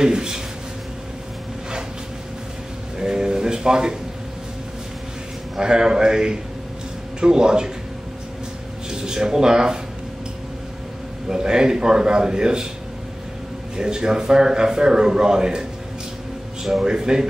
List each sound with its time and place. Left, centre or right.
0.0 s a man's voice: centre
3.0 s a sound: centre
5.6 s a man's voice: centre
8.9 s a man's voice: centre
11.2 s a man's voice: centre
13.7 s a man's voice: centre
16.8 s a man's voice: centre